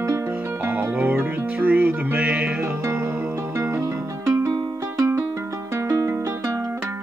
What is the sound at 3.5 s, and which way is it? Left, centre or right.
Music, right.